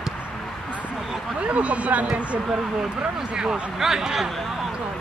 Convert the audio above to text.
Volevo comprarli anche per voi, però non sapevo se vi piaceva.